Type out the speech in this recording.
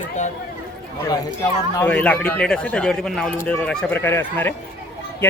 देतात. बघा, ह्याच्यावर नाव हे बघा, ही लाकडी प्लेट असते, त्याच्यावरती पण नाव लिहून देतात. बघा, अशा प्रकारे असणार आहे.